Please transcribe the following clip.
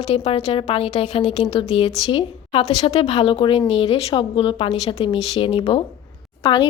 টেম্পারেচারের পানিটা এখানে কিন্তু দিয়েছি। সাথে সাথে ভালো করে নেড়ে সবগুলো পানির সাথে মিশিয়ে নিব। পানি।